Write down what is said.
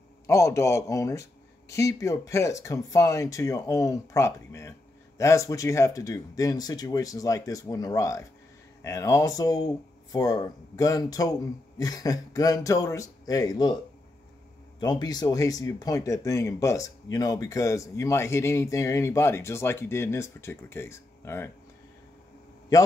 All dog owners, keep your pets confined to your own property, man. That's what you have to do. Then situations like this wouldn't arrive. And also for gun-toting, gun toters, hey, look, don't be so hasty to point that thing and bust, you know, because you might hit anything or anybody, just like you did in this particular case. All right.